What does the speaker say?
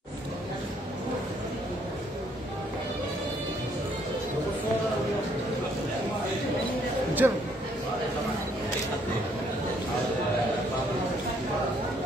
جرب.